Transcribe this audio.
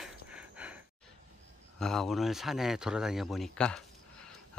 오늘 산에 돌아다녀 보니까.